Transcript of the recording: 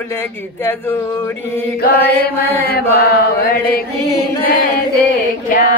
लगी तिजोरी। कोई मैं बावड़ की ने देख्या।